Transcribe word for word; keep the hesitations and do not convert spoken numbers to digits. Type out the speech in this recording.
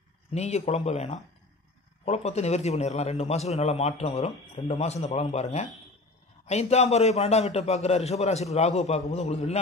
நீங்கள் குழம்ப வேணாம், குழப்பத்தை நிவர்த்தி பண்ணிடலாம். ரெண்டு மாதத்துக்கு நல்ல மாற்றம் வரும். ரெண்டு மாதம் இந்த பலன் பாருங்கள். ஐந்தாம் பார்வை பன்னெண்டாம் வீட்டை பார்க்குற ரிஷபராசி ராகுவை பார்க்கும்போது உங்களுக்கு வெளிநாட்டு